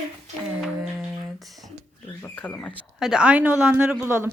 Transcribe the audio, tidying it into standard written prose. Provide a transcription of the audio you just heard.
Evet. Dur bakalım aç. Hadi aynı olanları bulalım.